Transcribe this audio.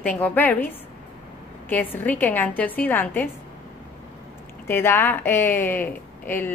Tengo berries, que es rica en antioxidantes. Te da el